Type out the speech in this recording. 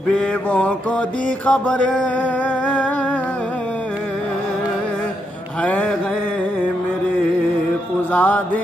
बेवों को दी खबर है गए मेरे खुदा।